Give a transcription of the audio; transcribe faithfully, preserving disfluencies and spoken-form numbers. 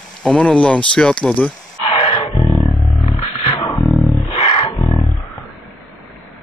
Aman Allah'ım, suya atladı.